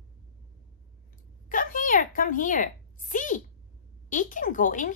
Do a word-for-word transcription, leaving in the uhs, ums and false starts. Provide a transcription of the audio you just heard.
Come here, come here. See, it can go in.